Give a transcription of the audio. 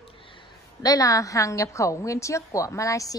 Đây là hàng nhập khẩu nguyên chiếc của Malaysia.